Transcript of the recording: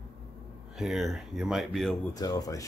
Here, you might be able to tell if I